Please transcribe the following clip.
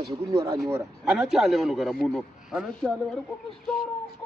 Zvekunyora nyora. Ana Chale vanogara muno. Ana Chale vari kumusoro.